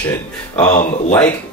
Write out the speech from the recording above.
Like.